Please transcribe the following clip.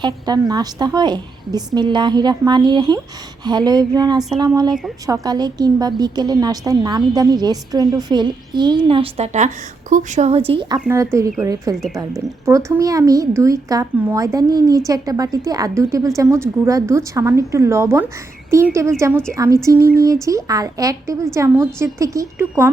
একটা নাস্তা হয়। বিসমিল্লাহির রহমানির রহিম। হ্যালো এভরিওয়ান, আসসালামু আলাইকুম। সকালে কিংবা বিকেলে নাস্তায় নামি দামি রেস্টুরেন্টও ফেল এই নাস্তাটা খুব সহজেই আপনারা তৈরি করে ফেলতে পারবেন। প্রথমে আমি 2 কাপ ময়দা নিয়ে নিয়েছি একটা বাটিতে, আর 2 টেবিল চামচ গুঁড়া দুধ, সামান্য একটু লবণ, 3 টেবিল চামচ আমি চিনি নিয়েছি, আর 1 টেবিল চামচের থেকে একটু কম।